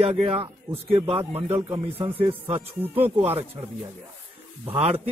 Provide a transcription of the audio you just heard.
गया। उसके बाद मंडल कमीशन से सछूतों को आरक्षण दिया गया। भारतीय।